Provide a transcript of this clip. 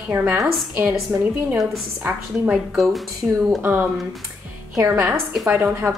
Hair mask, and as many of you know, this is actually my go-to hair mask if I don't have